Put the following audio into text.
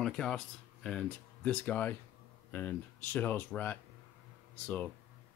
Cast and this guy and Shithouse Rat. So.